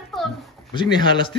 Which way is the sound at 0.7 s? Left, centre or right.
Centre.